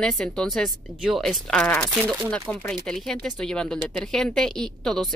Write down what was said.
Entonces yo haciendo una compra inteligente, estoy llevando el detergente y todos.